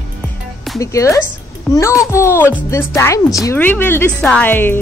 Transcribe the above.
Because no votes, this time jury will decide.